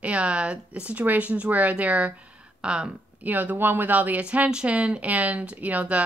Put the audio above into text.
situations where they're, you know, the one with all the attention and, you know,